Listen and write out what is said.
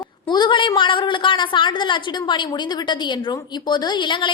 முதுகலை மாணவர்களுக்கான சான்றிதழ் அச்சிடும் பணி முடிந்துவிட்டது என்றும், இப்போது இளங்கலை